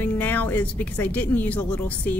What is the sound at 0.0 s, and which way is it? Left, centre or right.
A woman's voice, left.